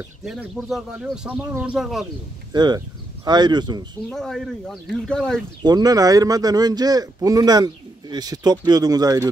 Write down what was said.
Denek burada kalıyor, saman orada kalıyor. Evet. Ayırıyorsunuz. Bunlar ayrı yani rüzgar ayrı. Ondan ayırmadan önce bununla topluyordunuz, ayırıyordunuz.